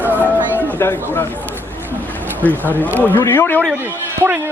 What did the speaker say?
기다린 보람이 있어. 여기 다리. 오, 요리, 요리, 요리, 요리. 호랭이.